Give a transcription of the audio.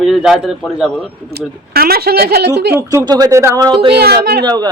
আমি যদি যাই তাহলে পরে যাবো, টুকটুক করে। আমার সঙ্গে চলো তুমি। টুক টুক টুক টুক হইতে এটা আমার অত ইয়ে না, তুমি যাও গা।